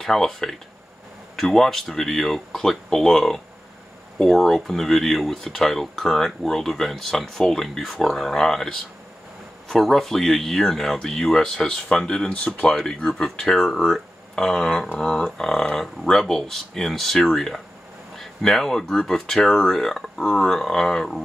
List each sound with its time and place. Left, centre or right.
0.0 s speech: centre